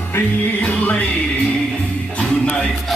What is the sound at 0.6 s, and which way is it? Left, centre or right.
Music, left.